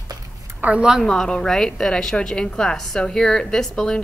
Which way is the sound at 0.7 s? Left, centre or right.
Centre.